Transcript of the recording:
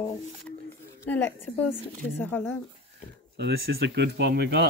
Electabuzz, which is a holo. So this is the good one we got.